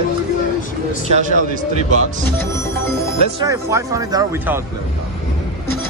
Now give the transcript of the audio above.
Cash out is $3. Let's try $500 without player count.